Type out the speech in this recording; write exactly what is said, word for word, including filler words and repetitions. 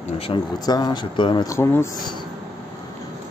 יש שם קבוצה שטועמת חומוס.